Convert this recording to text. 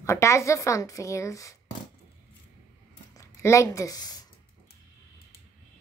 Attach the front wheels like this.